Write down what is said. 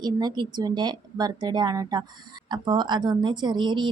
ഇന്ന് കിച്ചുവിന്റെ ബർത്ത്ഡേ ആണ് കേട്ടോ. അപ്പോൾ അതൊന്ന് ചെറിയ